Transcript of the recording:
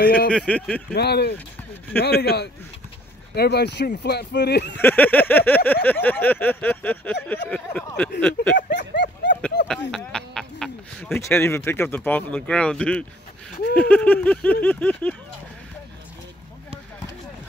Now they got everybody shooting flat-footed. They can't even pick up the ball from the ground, dude.